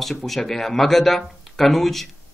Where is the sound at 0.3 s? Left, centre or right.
Centre.